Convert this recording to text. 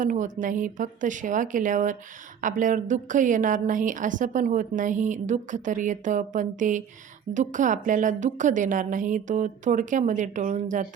पण होत नाही. फक्त सेवा केल्यावर आपल्यावर दुःख येणार नाही असं पण होत नाही. दुःख तर येतं, पण ते दुःख आपल्याला दुःख देणार नाही, तो थोडक्यामध्ये टळून जातं.